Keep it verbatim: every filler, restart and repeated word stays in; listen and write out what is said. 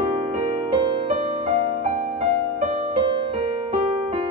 (no speech)